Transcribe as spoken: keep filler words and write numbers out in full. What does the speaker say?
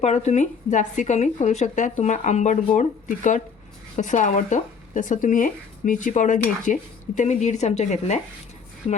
Powder तुम्ही जास्ती कमी करू शकता. तुम्हाला आंबट, गोड, तिखट कसं आवडतं तसं तुम्ही हे मिरची पावडर घ्यायची आहे. इथे मी दीड चमचा घेतला आहे. तुम्हाला.